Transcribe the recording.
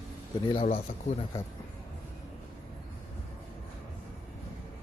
ตัวนี้เรารอสักครู่นะครับ